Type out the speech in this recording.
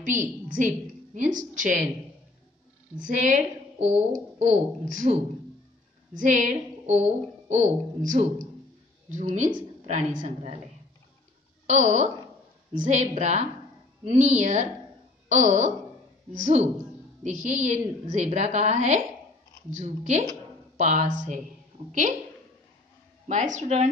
P, zip means chain. ZOO, zoo. ZOO, zoo. Zoo means प्राणी संग्रहालय। A zebra near a zoo. देखिए ये zebra कहाँ है? जू के पास है। Okay, bye student.